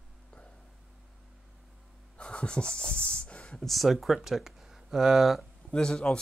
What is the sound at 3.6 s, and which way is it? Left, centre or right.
Speech, centre.